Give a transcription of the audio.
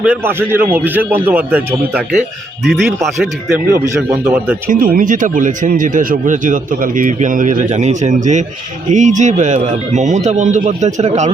এর পাশে যেরকম অভিষেক বন্দ্যোপাধ্যায়ের ছবি থাকে, দিদির পাশে ঠিক তেমনি অভিষেক বন্দ্যোপাধ্যায়ের ছবি। কিন্তু উনি যেটা বলেছেন, যেটা সব্যসাচী দত্ত কালকে এবিপি আনন্দকে যেটা জানিয়েছেন যে এই যে মমতা বন্দ্যোপাধ্যায় ছাড়া কারোর।